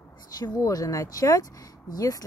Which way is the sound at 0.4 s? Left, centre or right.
Left.